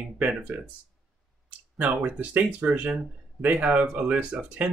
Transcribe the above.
Benefits. Now, with the state's version, they have a list of 10